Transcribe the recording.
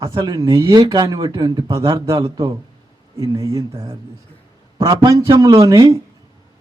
అసలు నెయ్యే కానిటువంటి పదార్థాలతో ఈ నెయ్యిని తయారు చేశారు. ప్రపంచంలోనే.